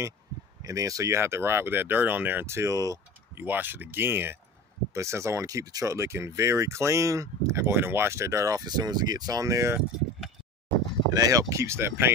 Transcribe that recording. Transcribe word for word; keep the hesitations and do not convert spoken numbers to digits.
And then so you have to ride with that dirt on there until you wash it again. But since I wanna keep the truck looking very clean, I go ahead and wash that dirt off as soon as it gets on there. And that helps keeps that paint.